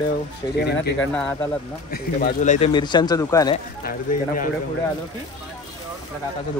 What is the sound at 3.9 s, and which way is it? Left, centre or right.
Speech, left.